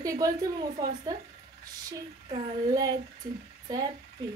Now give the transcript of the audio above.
Okay, go a little bit more faster. Shikaleti tepi.